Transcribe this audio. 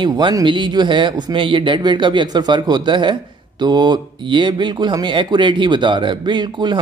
1 मिली जो है उसमें ये डेड वेट का भी अक्सर फ़र्क होता है, तो ये बिल्कुल हमें एक्यूरेट ही बता रहा है, बिल्कुल।